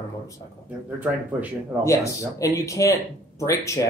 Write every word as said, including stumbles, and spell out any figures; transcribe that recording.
On a motorcycle. They're, they're trying to push you at all times. Yep. Yes, and you can't brake check.